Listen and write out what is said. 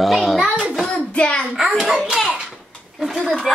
Okay, now let's do the dance. I'm looking. Let's do the dance.